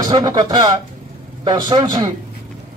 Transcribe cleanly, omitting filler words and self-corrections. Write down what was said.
ଏସବୁ କଥା ଦର୍ଶାଉଛି।